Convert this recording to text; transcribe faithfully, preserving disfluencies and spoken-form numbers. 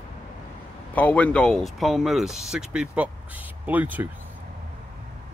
Power windows, power mirrors, six-speed box, Bluetooth.